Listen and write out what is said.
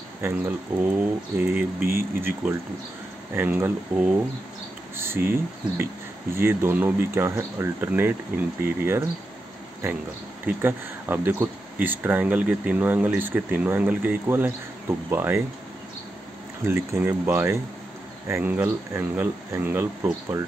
Angle OAB is equal to angle OCD, ये दोनों भी क्या है, alternate interior angle, ठीक है। अब देखो इस ट्रायंगल के तीनों एंगल इसके तीनों एंगल के इक्वल है, तो बाय लिखेंगे by angle angle angle.